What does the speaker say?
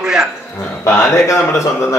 പാലയൊക്കെ നമ്മുടെ സ്വന്തം.